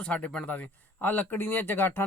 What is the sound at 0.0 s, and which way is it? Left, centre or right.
Speech, left.